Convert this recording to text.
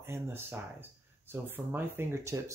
And the size. So from my fingertips